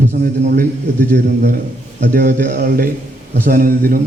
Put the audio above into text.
സമയത്തിനുള്ളിൽ എത്തിച്ചേരുന്നത് അദ്ദേഹത്തെ ആളുടെ അസാന്നിധ്യത്തിലും.